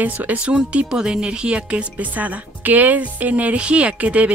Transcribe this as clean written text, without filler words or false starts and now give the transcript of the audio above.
Eso es un tipo de energía que es pesada, que es energía que debe